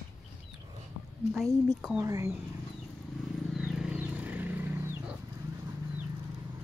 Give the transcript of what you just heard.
Baby corn.